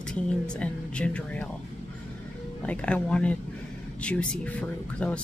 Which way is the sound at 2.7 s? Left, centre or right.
Centre.